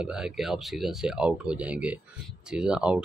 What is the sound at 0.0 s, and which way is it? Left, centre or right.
Speech, centre.